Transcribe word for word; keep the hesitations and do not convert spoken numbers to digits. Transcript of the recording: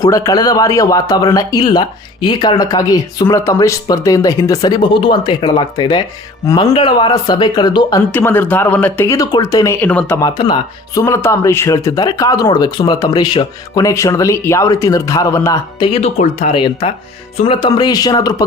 ಕೂಡ ಕಳೆದ ಬಾರಿಯ ವಾತಾವರಣ ಇಲ್ಲ. ಈ ಕಾರಣಕ್ಕಾಗಿ ಸುಮಲತಾ ಅಂಬರೀಶ್ ಸ್ಪರ್ಧೆಯಿಂದ ಹಿಂದೆ ಸರಿಬಹುದು ಅಂತ ಹೇಳಲಾಗ್ತಾ ಇದೆ. ಮಂಗಳವಾರ ಸಭೆ ಕರೆದು ಅಂತಿಮ ನಿರ್ಧಾರವನ್ನು ತೆಗೆದುಕೊಳ್ತೇನೆ ಎನ್ನುವಂತ ಮಾತನ್ನ ಸುಮಲತಾ ಅಂಬರೀಶ್ ಹೇಳ್ತಿದ್ದಾರೆ. ಕಾದು ನೋಡಬೇಕು ಸುಮಲತಾ ಅಂಬರೀಶ್ ಕೊನೆ ಕ್ಷಣದಲ್ಲಿ ಯಾವ ರೀತಿ ನಿರ್ಧಾರವನ್ನ ತೆಗೆದುಕೊಳ್ತಾರೆ ಅಂತ. ಸುಮಲತಾ ಅಂಬರೀಶ್ ಏನಾದರೂ.